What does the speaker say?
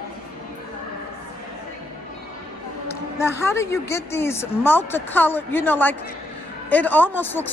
Now, how do you get these multicolored, you know, like it almost looks